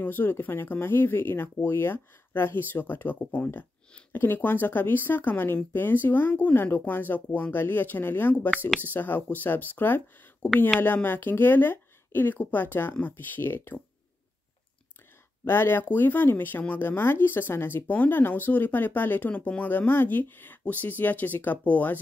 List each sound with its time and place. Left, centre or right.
0.0 s speech: left
15.4 s speech: left